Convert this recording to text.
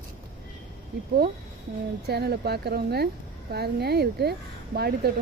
இப்போது சேனலை பார்க்குறவங்க பாருங்கள், இதுக்கு மாடி தோட்டம்.